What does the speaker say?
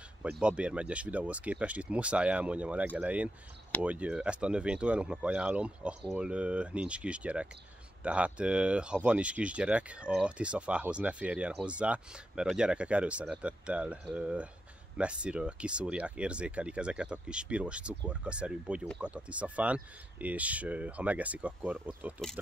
Vagy babérmeggyes videóhoz képest itt muszáj elmondjam a legelején, hogy ezt a növényt olyanoknak ajánlom, ahol nincs kisgyerek. Tehát ha van is kisgyerek, a tiszafához ne férjen hozzá, mert a gyerekek előszeretettel messziről kiszúrják, érzékelik ezeket a kis piros cukorkaszerű bogyókat a tiszafán, és ha megeszik, akkor ott.